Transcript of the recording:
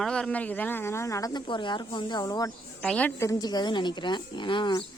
மழை வர மாதிரி இருக்குது, அதனால் நடந்து போகிற யாருக்கும் வந்து அவ்வளோவா டயர்ட் தெரிஞ்சுக்காதுன்னு நினைக்கிறேன். ஏன்னா